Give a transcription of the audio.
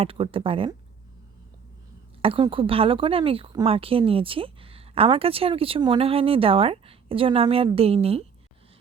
Add করতে পারেন। এখন খুব ভালো করে আমি মাখিয়ে নিয়েছি। আমার কাছে আর কিছু মনে হয়নি দেওয়ার, এজন্য আমি আর দেইনি।